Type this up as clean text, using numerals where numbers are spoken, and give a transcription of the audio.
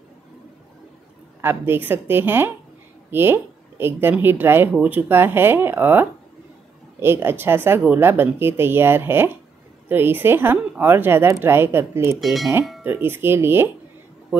आप देख सकते हैं ये एकदम ही ड्राई हो चुका है और एक अच्छा सा गोला बनके तैयार है। तो इसे हम और ज़्यादा ड्राई कर लेते हैं। तो इसके लिए।